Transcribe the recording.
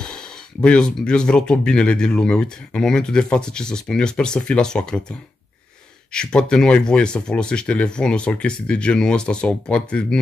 Băi, eu îți vreau tot binele din lume, uite, în momentul de față ce să spun, eu sper să fii la soacră ta. Și poate nu ai voie să folosești telefonul sau chestii de genul ăsta sau poate, nu.